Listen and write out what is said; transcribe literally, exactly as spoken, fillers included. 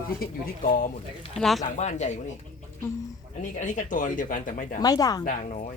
ที่อยู่ที่กอหมดเลย เหรอ หลังบ้านใหญ่กว่านี่ อืม อันนี้อันนี้ก็ตัวเดียวกันแต่ไม่ด่าง ไม่ด่าง ด่างน้อย